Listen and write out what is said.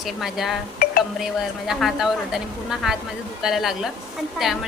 माझ्या कमरेवर, माझ्या हातावर होता आणि पूर्ण हात माझा दुखायला लागला. त्यामुळे.